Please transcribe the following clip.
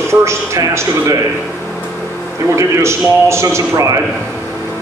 First task of the day. It will give you a small sense of pride.